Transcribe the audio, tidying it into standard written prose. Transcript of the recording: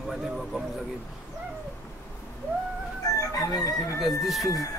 Whatever comes again. You know, because this is.